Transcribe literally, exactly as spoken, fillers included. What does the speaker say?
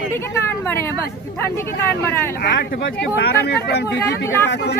ठंडी के कारण मरे हैं, बस ठंडी के कारण मरा है। आठ बज के बारह मिनट पर हम डीजीपी के पास।